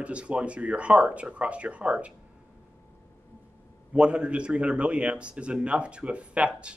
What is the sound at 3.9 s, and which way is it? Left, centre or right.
A man's voice, centre.